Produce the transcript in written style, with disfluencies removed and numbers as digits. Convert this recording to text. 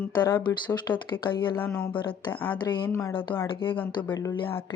ಥರ ಬಿಡಿಸೋಷ್ಟೊತ್ತಿಗೆ ಕೈಯೆಲ್ಲ ನೋವು ಬರುತ್ತೆ. ಆದರೆ ಏನು ಮಾಡೋದು, ಅಡುಗೆಗಂತೂ ಬೆಳ್ಳುಳ್ಳಿ ಹಾಕಿ.